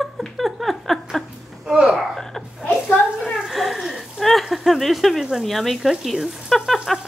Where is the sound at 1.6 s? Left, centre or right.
Centre.